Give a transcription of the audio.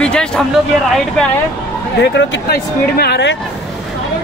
Just हम लोग ये राइड पे आए, देख रहे हो कितना स्पीड में आ रहे हैं।